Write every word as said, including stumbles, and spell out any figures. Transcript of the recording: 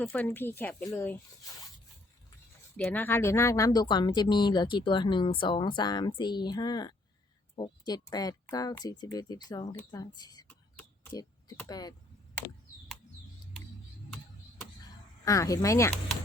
เฟิร์นพี่แคปไปเลย เดี๋ยวนะคะเดี๋ยวนาคน้ำดูก่อนมันจะมีเหลือกี่ตัวหนึ่งสองสามสี่ห้า หกเจ็ดแปดเก้าสิบสิบเอ็ดสิบสองสิบสามสิบ เจ็ดสิบแปด อ่าเห็นไหมเนี่ย